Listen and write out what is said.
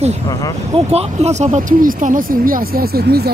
Wokɔ na sɛ ɔba 2 weeks time na sɛ wi ase ase, it means.